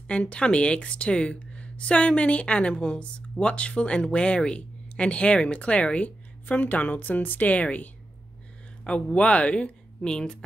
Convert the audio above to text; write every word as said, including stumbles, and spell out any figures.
And tummy aches too. So many animals, watchful and wary, and Hairy Maclary from Donaldson's Dairy. A woe means a